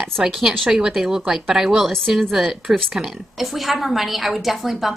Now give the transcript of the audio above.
So I can't show you what they look like, but I will as soon as the proofs come in. If we had more money, I would definitely bump